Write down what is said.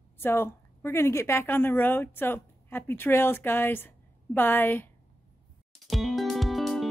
So we're going to get back on the road. So happy trails, guys. Bye.